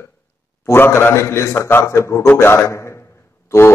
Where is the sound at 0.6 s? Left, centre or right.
Left.